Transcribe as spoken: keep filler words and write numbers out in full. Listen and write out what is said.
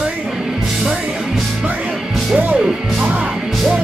Man, man, man, whoa, ah, whoa.